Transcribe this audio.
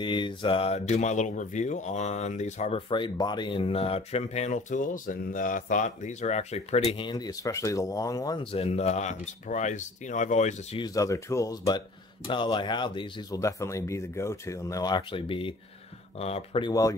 These do my little review on these Harbor Freight body and trim panel tools, and thought these are actually pretty handy, especially the long ones. And I'm surprised, you know, I've always just used other tools, but now that I have these, these will definitely be the go-to, and they'll actually be pretty well.